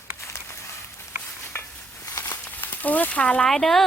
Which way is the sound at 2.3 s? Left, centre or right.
Left.